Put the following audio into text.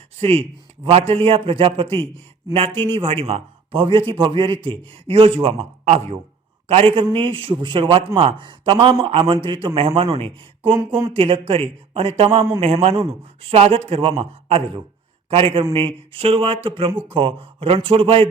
શ્રી વાટલિયા પ્રજાપતિ જ્ઞાતિની વાડીમાં ભવ્યથી ભવ્ય રીતે યોજવામાં આવ્યો. કાર્યક્રમની શુભ શરૂઆતમાં તમામ આમંત્રિત મહેમાનોને કુમકુમ તિલક કરી અને તમામ મહેમાનોનું સ્વાગત કરવામાં આવેલું. કાર્યક્રમની શરૂઆત પ્રમુખ રણછોડભાઈ.